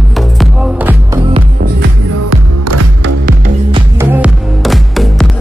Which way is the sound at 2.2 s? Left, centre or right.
Right.